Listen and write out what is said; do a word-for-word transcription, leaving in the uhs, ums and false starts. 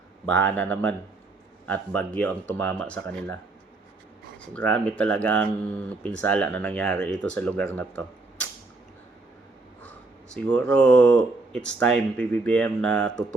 Baha na naman at bagyo ang tumama sa kanila. So grabe talaga ang pinsala na nangyari dito sa lugar na to. Siguro it's time, P B B M, na tutukan.